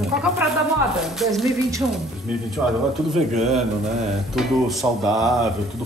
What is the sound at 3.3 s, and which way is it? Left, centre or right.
Speech, centre.